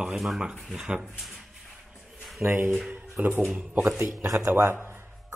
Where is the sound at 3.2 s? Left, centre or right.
Right.